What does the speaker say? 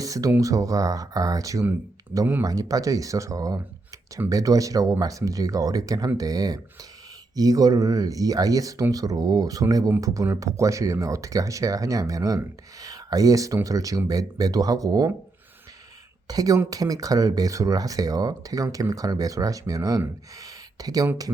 IS동서가 지금 너무 많이 빠져 있어서 참 매도하시라고 말씀드리기가 어렵긴 한데, 이거를 이 IS동서로 손해본 부분을 복구하시려면 어떻게 하셔야 하냐면은, IS동서를 지금 매도하고 태경케미칼을 매수를 하세요. 태경케미칼을 매수를 하시면은